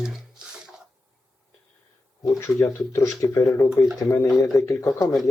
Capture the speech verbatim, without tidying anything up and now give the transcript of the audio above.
Хочу я тут трошки переробити. У мене є декілька камер.